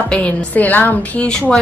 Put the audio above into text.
เป็นเซรั่มที่ช่วย